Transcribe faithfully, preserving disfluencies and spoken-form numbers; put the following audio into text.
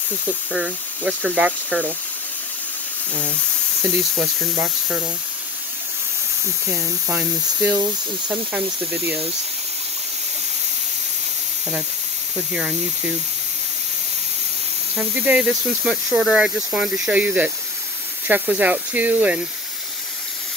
Just look for Western Box Turtle. Uh, Cindy's Western Box Turtle. You can find the stills and sometimes the videos that I put here on YouTube. Have a good day. This one's much shorter. I just wanted to show you that Chuck was out too, and